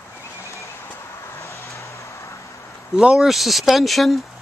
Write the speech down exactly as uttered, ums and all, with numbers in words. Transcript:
Lower suspension.